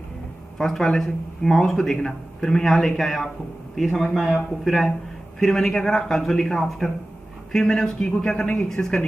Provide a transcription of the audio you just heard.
First वाले से mouse को देखना, फिर मैं यहाँ लेके आया आपको, तो ये समझ में आया आपको। फिर आया, फिर मैंने क्या करा, कंसोल लिखा आफ्टर, फिर मैंने उस की को क्या करने की, एक्सेस करने।